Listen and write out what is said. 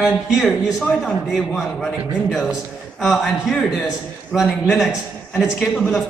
And here, you saw it on day one running Windows, and here it is running Linux, and it's capable of